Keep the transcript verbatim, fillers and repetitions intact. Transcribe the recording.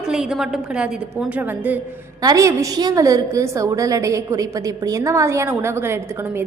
இது மட்டும் கிடையாது, இது போன்ற வந்து நிறைய விஷயங்கள் இருக்குது. ஸோ உடல் எடையை குறைப்பது எப்படி, எந்த மாதிரியான உணவுகள் எடுத்துக்கணும்.